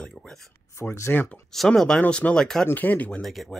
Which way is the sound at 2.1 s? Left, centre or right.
Centre.